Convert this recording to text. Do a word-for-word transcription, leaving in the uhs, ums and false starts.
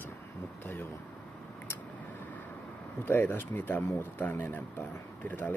Mutta joo. Mutta ei tässä mitään muuta tän enempää. Pidetään.